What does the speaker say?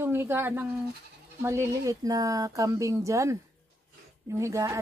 Yung higaan ng maliliit na kambing dyan. Yung higaan.